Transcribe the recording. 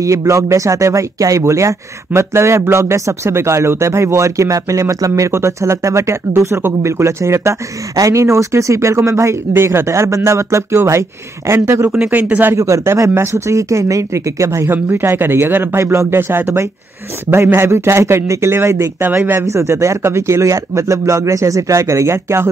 ये block dash आता है भाई, क्या ही बोले यार, मतलब यार ब्लॉक डैश सबसे बेकार होता है भाई वॉर के मैप में, मतलब मेरे को तो अच्छा लगता है बट यार दूसरों को बिल्कुल अच्छा नहीं लगता। एंड ये no skill CPL को मैं भाई देख रहा था यार, बंदा मतलब क्यों भाई एंड तक रुकने का इंतजार क्यों करता है भाई। मैं सोचा कि क्या नई ट्रिक है क्या भाई, हम भी ट्राई करेंगे। अगर भाई ब्लॉक डैश आए तो भाई मैं भी ट्राई करने के लिए भाई देखता भाई, मैं भी सोचा था यार कभी खेलो यार, मतलब ब्लॉक डैश ऐसे ट्राई करेंगे यार क्या।